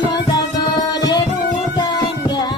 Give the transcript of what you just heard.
Moza gode bukan.